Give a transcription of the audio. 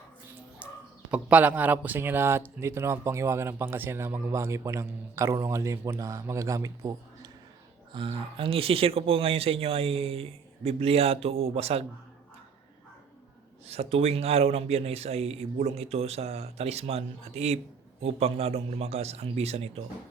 Pagpalang araw po sa inyo lahat. Dito naman po ang Hiwaga ng Pangasinan na magbabahagi po ng karunungan din po na magagamit po. Ang isi-share ko po ngayon sa inyo ay Bibliato o basag. Sa tuwing araw ng Biyernes ay ibulong ito sa talisman at iip upang lalong lumakas ang bisa nito.